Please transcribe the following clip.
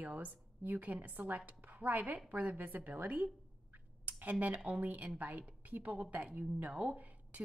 You can select private for the visibility and then only invite people that you know to.